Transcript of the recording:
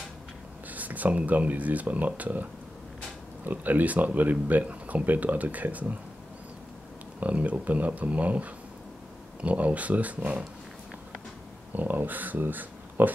Some gum disease, but not at least not very bad compared to other cats. Let me open up the mouth. No ulcers. No ulcers. What